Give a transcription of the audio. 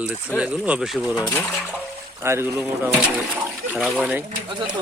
দেখছেন, এগুলো বেশি বড় হয় না, আর এগুলো মোটামুটি খারাপ হয় নাই।